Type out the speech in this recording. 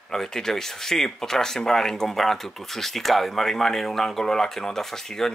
L'avete già visto? Sì, potrà sembrare ingombrante tutto questi cavi, ma rimane in un angolo là che non dà fastidio a